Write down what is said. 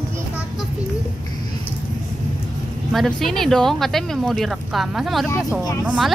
Madep sini dong, katanya mau direkam. Masa madepnya sono? Males.